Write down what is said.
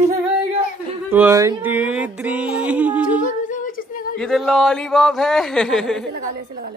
लगाएगा। 1 2 3। ये तो लॉलीपॉप है। ऐसे लगा ले, ऐसे लगा ले।